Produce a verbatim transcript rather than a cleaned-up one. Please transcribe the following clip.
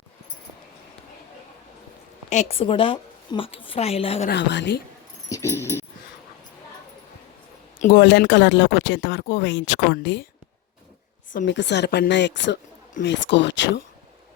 Eggs కూడా మాకు fry లాగా రావాలి. గోల్డెన్ కలర్లోకి వచ్చేంత వరకు వేయించుకోండి. సో మీకు సరిపడిన ఎగ్స్ వేసుకోవచ్చు.